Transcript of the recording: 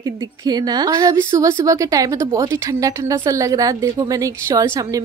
दिखे ना। और अभी सुबह सुबह के टाइम में तो बहुत ही ठंडा ठंडा सा लग रहा है। देखो मैंने एक शॉल सामने।